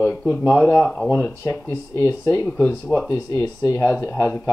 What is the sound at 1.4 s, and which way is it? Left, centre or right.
Speech, left.